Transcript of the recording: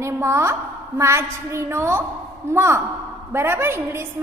અને મ માછલીનો મ, બરાબર? ઇંગ્લિશમાં.